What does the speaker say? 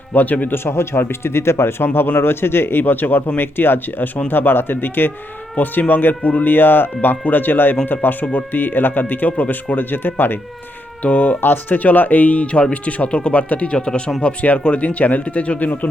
বজ্রবিদ্যুৎ সহ ঝড় বৃষ্টি দিতে পারে। সম্ভাবনা রয়েছে যে এই বজ্রগর্ভ মেঘটি আজ সন্ধ্যা বা রাতের দিকে পশ্চিমবঙ্গের পুরুলিয়া, বাঁকুড়া জেলা এবং তার পার্শ্ববর্তী এলাকার দিকেও প্রবেশ করে যেতে পারে। তো আসতে চলা এই ঝড় বৃষ্টির সতর্কবার্তাটি যতটা সম্ভব শেয়ার করে দিন। চ্যানেলটিতে যদি নতুন